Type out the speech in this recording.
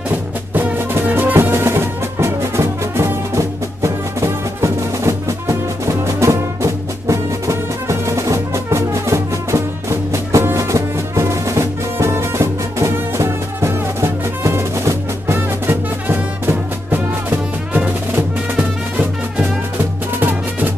(no speech)